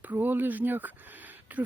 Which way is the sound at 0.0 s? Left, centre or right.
Right.